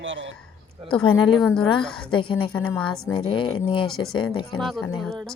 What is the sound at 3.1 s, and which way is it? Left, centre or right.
Speech, left.